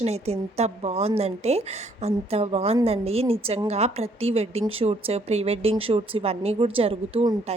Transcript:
అయితే ఎంత బాగుందంటే అంత బాగుందండి నిజంగా. ప్రతి wedding shoots, pre wedding shoots ఇవన్నీ కూడా జరుగుతూ ఉంటాయి.